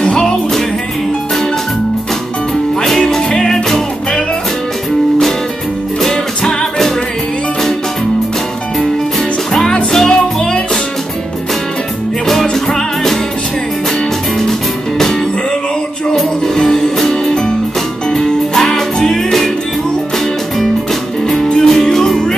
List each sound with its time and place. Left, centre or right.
0.0 s music: centre
3.3 s music: centre
6.0 s music: centre
9.5 s music: centre
12.3 s music: centre
16.5 s music: centre
21.3 s music: centre